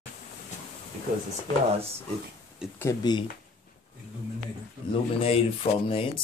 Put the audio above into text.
Because it's glass, it can be illuminated from the inside.